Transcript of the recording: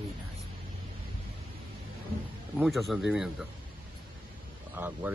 Muchos sentimientos. A